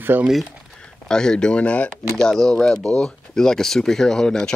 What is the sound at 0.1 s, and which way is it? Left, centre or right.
Speech, right.